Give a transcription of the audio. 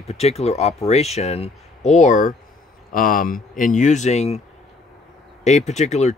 Particular operation or in using a particular